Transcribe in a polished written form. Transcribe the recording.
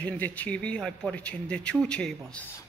In the TV, I put it in the two tables.